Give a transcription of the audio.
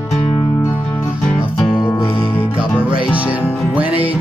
A 4-week operation when he